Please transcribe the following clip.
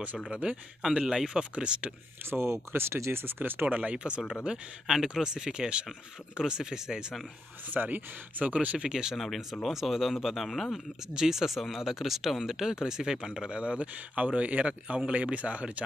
சொல்கிறது அந்த life of Christ. So Christ, Jesus கிறிஸ்டோட லைஃப்பை சொல்கிறது. And crucifixion, sorry, so crucifixion அப்படின்னு சொல்லுவோம். ஸோ இதை வந்து பார்த்தோம்னா ஜீசஸை வந்து, அதை கிறிஸ்ட்டை வந்துட்டு க்ரூசிஃபை பண்ணுறது, அதாவது அவர் அவங்கள எப்படி சாகடிச்சாங்க.